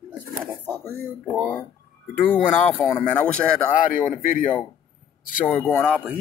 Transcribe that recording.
This motherfucker here, boy. The dude went off on him, man. I wish I had the audio and the video to show it going off, but he